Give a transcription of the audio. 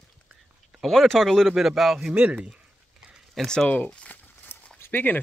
I want to talk a little bit about humidity. And so, speaking of